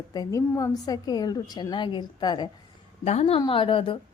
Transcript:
ನಿಮ್ಮ ವಂಶಕ್ಕೆ ಎಲ್ಲರೂ ಚೆನ್ನಾಗಿರ್ತಾರೆ. ದಾನ ಮಾಡೋದು.